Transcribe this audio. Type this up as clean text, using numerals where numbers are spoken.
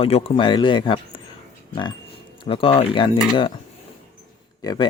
ยกขึ้นมาเรื่อยๆครับ นะ แล้วก็อีกอันหนึ่งก็ เดี๋ยวไป